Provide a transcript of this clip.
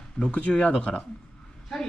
60ヤードから。